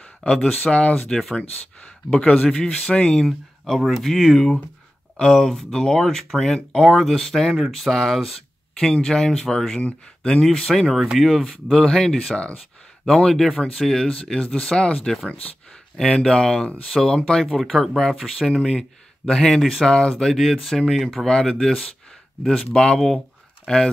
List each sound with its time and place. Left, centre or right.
0.2 s speech: centre
1.0 s speech: centre
2.0 s speech: centre
2.3 s speech: left
3.3 s speech: centre
7.5 s speech: centre
7.9 s speech: centre
10.7 s speech: centre
17.6 s speech: centre
22.9 s speech: centre
23.7 s speech: centre